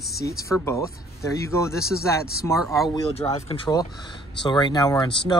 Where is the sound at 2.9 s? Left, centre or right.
Centre.